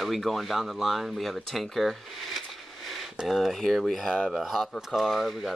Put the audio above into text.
We going down the line. We have a tanker. Here we have a hopper car. We got